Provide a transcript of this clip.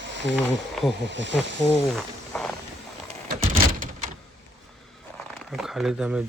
ઓહો હો હો, ખાલી તમે.